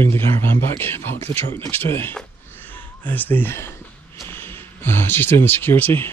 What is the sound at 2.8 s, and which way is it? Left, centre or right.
Speech, left.